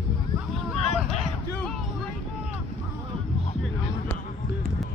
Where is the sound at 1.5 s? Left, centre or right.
Centre.